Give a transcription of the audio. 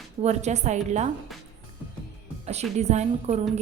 वरच्या साईडला अशी डिझाईन करून.